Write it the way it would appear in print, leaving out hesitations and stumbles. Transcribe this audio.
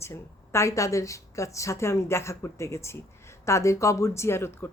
তাই তাদের সাথে আমি দেখা করতে গেছি, তাদের কবর জিয়ারত করতে।